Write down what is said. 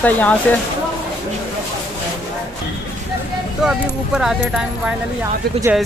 यहाँ से। तो अभी ऊपर आते टाइम फाइनली यहाँ पे कुछ ऐसे।